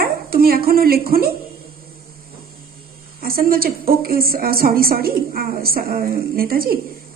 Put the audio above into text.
তুমি এখনো লেখনি? হাসান বলছেন, ওকে, সরি সরি নেতাজি।